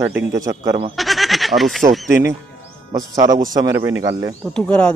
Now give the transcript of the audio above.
Setting के चक्कर में, और उससे होती नहीं, बस सारा गुस्सा मेरे पे ही निकाल ले। तो तू करा।